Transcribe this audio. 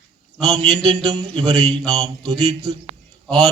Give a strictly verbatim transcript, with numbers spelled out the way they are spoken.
நாம் என்றென்றும் இவரை நாம் துதித்து.